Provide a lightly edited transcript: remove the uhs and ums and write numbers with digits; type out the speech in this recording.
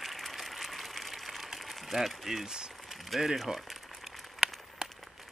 That is very hot.